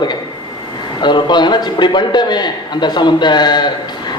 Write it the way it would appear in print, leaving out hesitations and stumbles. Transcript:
இருக்கேன். அது ஒரு நினைச்சு இப்படி பண்ணிட்டோமே, அந்த.